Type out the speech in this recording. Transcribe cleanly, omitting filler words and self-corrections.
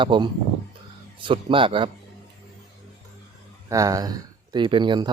ครับผม สุดมากนะครับ ตีเป็นเงินเท่า